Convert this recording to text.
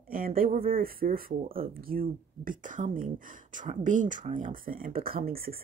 And they were very fearful of you being triumphant and becoming successful.